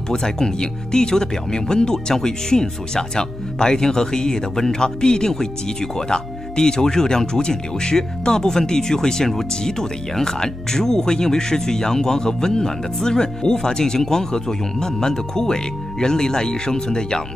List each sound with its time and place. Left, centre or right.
0.1 s speech: centre